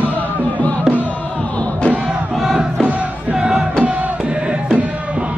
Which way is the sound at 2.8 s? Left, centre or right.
Right.